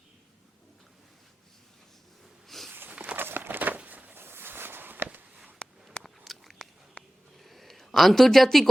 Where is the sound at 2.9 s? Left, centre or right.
Right.